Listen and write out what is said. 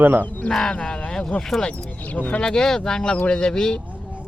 না। না না না, ঝোপসা লাগবে, ঝোপসা লাগে জাংলা ভরে যাবি।